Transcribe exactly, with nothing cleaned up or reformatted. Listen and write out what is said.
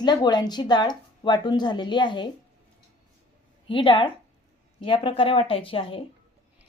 इथल्या गोळ्यांची डाळ वाटून झालेली आहे. ही डाळ या प्रकारे वाटायची आहे.